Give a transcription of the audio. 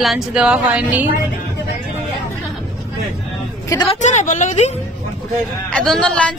Lunch দেওয়া হয়নি, খেতে পাচ্ছ না পল্লবীদি? এত সুন্দর লাঞ্চ।